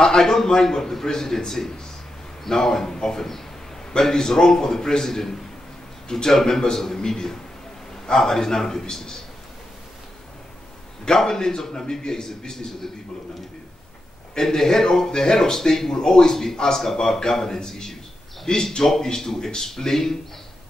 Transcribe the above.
I don't mind what the president says now and often, but it is wrong for the president to tell members of the media, "Ah, that is none of your business." Governance of Namibia is the business of the people of Namibia. And the head of state will always be asked about governance issues. His job is to explain.